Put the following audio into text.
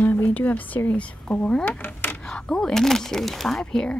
We do have Series 4. Oh, and there's Series 5 here.